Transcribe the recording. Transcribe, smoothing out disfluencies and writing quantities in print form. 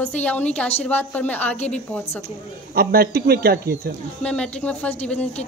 या उन्हीं के आशीर्वाद पर मैं आगे भी पहुंच सकूं। आप मैट्रिक में क्या किए थे? मैं मैट्रिक में फर्स्ट डिवीज़न की।